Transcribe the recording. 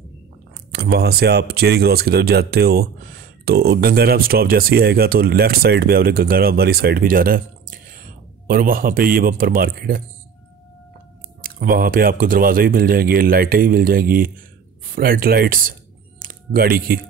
वहाँ से आप चेरी क्रॉस की तरफ जाते हो तो गंगाराम स्टॉप जैसे ही आएगा तो लेफ़्ट साइड पे आपने गंगाराम वाली साइड पे जाना है और वहाँ पे ये बम्पर मार्केट है। वहाँ पे आपको दरवाजे भी मिल जाएंगे, लाइटें भी मिल जाएंगी, फ्रंट लाइट्स गाड़ी की।